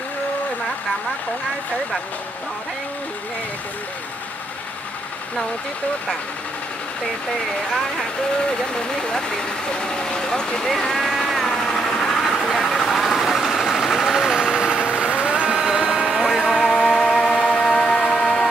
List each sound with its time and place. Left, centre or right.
8.7 s speech: centre
10.7 s vehicle: centre
15.6 s a sound: centre
16.0 s music: centre
17.1 s a sound: centre
18.1 s music: centre